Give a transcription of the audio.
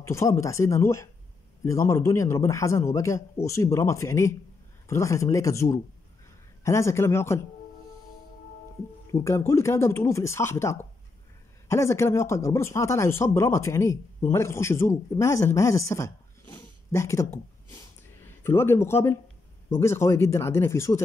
الطوفان بتاع سيدنا نوح اللي دمر الدنيا، ان ربنا حزن وبكى واصيب برمد في عينيه فدخلت الملائكة تزوره. هل هذا الكلام يعقل؟ والكلام كل الكلام ده بتقولوه في الاصحاح بتاعكم. هل هذا الكلام يعقل؟ ربنا سبحانه وتعالى هيصاب برمد في عينيه والملائكة تخش تزوره؟ ما هذا السفه؟ ده كتابكم. في الوجه المقابل معجزه قوية جدا عندنا في سورة.